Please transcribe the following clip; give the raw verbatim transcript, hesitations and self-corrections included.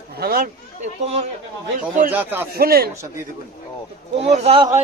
আমার কোমর কোমর যা আছে শুনেন, সমস্যা দিয়ে দিবেন। কোমর যা হয়।